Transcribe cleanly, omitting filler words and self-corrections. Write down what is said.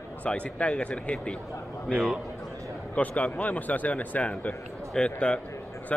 Saisit tällaisen heti. Niin, koska maailmassa on sellainen sääntö, että sä